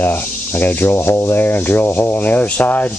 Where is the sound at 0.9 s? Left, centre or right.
Left.